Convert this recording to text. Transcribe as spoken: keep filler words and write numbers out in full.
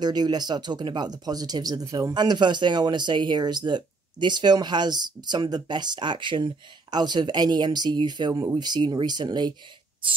Ado, let's start talking about the positives of the film. And the first thing I want to say here is that this film has some of the best action out of any M C U film we've seen recently.